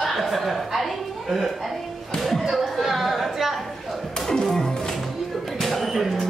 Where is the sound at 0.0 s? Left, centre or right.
Centre.